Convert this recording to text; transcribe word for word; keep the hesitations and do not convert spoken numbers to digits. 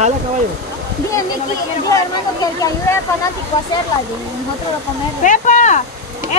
Jala, caballo. Dije, Miki, dije, hermano, que el que ayude al fanático a hacerla y nosotros lo comemos. ¡Pepa!